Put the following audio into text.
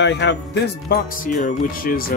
I have this box here, which is